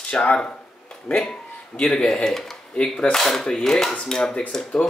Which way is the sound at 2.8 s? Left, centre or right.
Left.